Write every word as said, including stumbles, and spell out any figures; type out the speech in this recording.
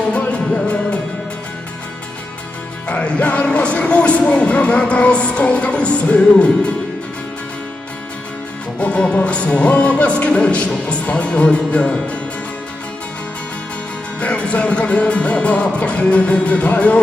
А я розірвусь, мов граната, осколками слів. В окопах свого безкінечно останнього дня, де в дзеркалі неба птахи відлітають.